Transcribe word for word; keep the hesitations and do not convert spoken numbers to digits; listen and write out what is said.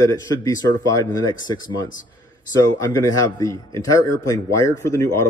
That it should be certified in the next six months. So I'm gonna have the entire airplane wired for the new auto.